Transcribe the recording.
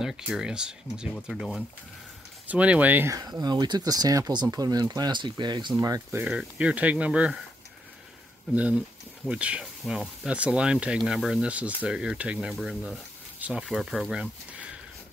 They're curious. You can see what they're doing. So anyway, we took the samples and put them in plastic bags and marked their ear tag number. And then, which, well, that's the Lyme tag number, and this is their ear tag number in the software program.